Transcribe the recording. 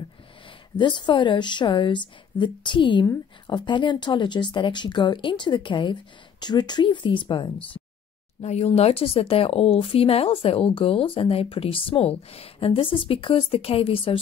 This photo shows the team of paleontologists that actually go into the cave to retrieve these bones. Now you'll notice that they're all females, they're all girls, and they're pretty small. And this is because the cave is so